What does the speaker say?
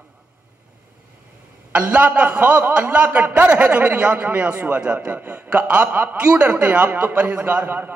अल्लाह का खौफ, अल्लाह का डर है जो मेरी आंख में आंसू आ जाते हैं। कहा आप क्यों डरते हैं, आप तो परहेजगार हैं।